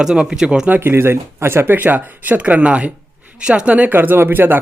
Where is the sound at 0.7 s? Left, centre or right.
Right.